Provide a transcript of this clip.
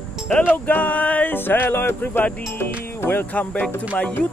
Hello guys, hello everybody, welcome back to my YouTube.